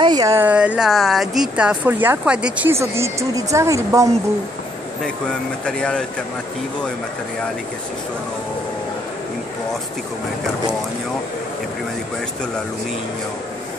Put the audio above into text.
La ditta Fogliacqua ha deciso di utilizzare il bambù. Beh, come materiale alternativo ai materiali che si sono imposti come il carbonio e prima di questo l'alluminio.